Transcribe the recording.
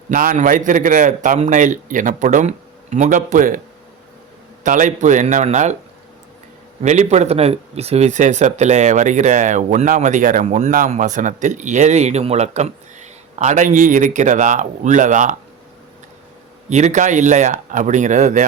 நான் வைத்திருக்கிற தம்ப்நெயில் எனப்படும் முகப்பு தலைப்பு என்னவென்றால், வெளிப்படுத்தின சுவிசேஷத்தில் வருகிற 1ஆம் அதிகாரம் 1ஆம் வசனத்தில் 7 இடிமுழக்கம் அடங்கி இருக்கிறதா, உள்ளதா, இருக்கா இல்லையா அப்படிங்கிறத.